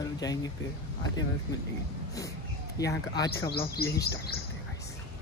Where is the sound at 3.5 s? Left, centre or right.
Left.